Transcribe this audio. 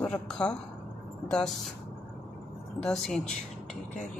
रखा 10 इंच, ठीक है।